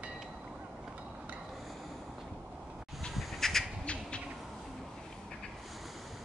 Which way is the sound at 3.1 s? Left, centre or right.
Centre.